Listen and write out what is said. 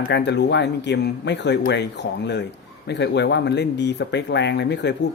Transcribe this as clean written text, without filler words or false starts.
กันจะรู้ว่าแอดมินเกมไม่เคยอวยของเลย ไม่เคยอวยว่ามันเล่นดีสเปคแรงเลยไม่เคยพูด